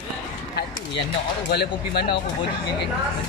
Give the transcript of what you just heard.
Hak tu yang nak tu, walaupun pergi mana pun body dengan kaki.